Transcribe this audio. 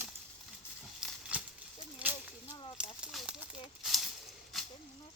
Peb mus sim no los tav su thiab ces peb mus noj.